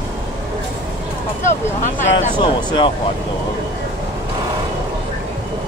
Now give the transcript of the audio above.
好特别哦，你现在吃我是要还的哦。